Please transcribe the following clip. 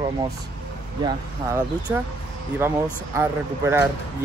Vamos ya a la ducha y vamos a recuperar.